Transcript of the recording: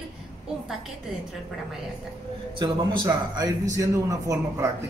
Un paquete dentro del programa de lealtad. Se los vamos a ir diciendo de una forma práctica.